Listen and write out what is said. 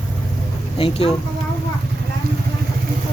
Thank you. Kawawa. Wala naman lang.